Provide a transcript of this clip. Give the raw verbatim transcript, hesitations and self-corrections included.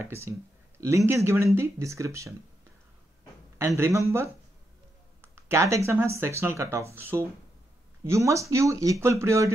Practicing. Link is given in the description. And remember, CAT exam has sectional cutoff, so you must give equal priority.